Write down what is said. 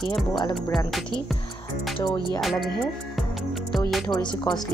है, वो अलग ब्रांड की थी, तो ये अलग है, तो ये थोड़ी सी कॉस्टली।